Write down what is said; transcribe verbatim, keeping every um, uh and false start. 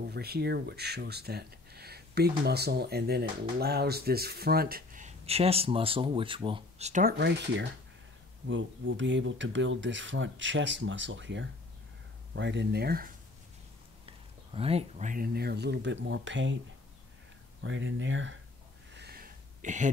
Over here, which shows that big muscle, and then it allows this front chest muscle, which will start right here. We'll, we'll be able to build this front chest muscle here, right in there. Right, right in there, a little bit more paint right in there. Head.